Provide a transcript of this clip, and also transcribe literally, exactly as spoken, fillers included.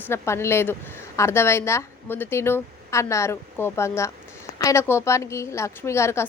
పని లేదు, అర్థమైందా? ముందు తిను అన్నారు కోపంగా. ఆయన కోపానికి లక్ష్మి గారు కాస్త.